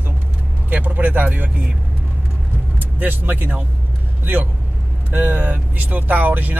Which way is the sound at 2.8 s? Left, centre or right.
Right.